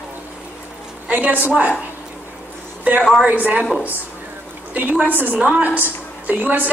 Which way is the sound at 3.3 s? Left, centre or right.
Right.